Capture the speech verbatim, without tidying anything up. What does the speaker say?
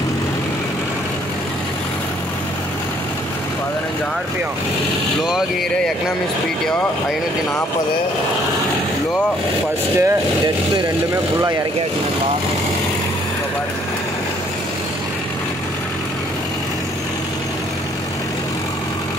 பதினஞ்சு R P M low gear economics P T O ஐநூற்றி நாற்பது. Low first death ரெண்டுமே ஃபுல்லாக இறக்கியாச்சு நண்பா. இப்போ பாருங்க.